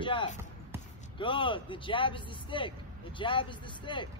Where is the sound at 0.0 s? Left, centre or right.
Centre.